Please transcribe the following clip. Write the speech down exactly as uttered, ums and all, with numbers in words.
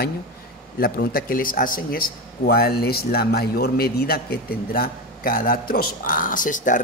La pregunta que les hacen es, ¿cuál es la mayor medida que tendrá cada trozo? Ah, se está